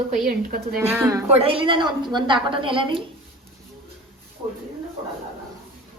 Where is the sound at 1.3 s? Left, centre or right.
Right.